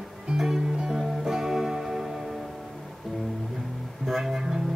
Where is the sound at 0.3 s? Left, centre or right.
Right.